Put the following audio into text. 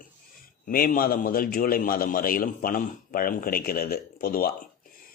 மே மாதம் முதல் ஜூலை மாதம் வரையிலும் பனம் பழம் கிடைக்கிறது பொதுவாக.